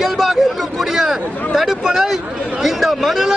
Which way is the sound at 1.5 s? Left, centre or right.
Centre.